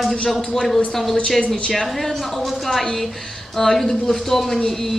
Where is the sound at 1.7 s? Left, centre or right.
Centre.